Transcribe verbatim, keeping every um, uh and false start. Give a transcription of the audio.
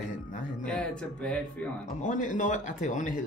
Not hitting that. Yeah, it's a bad feeling. I'm on it. You know what? I tell you, on the hit.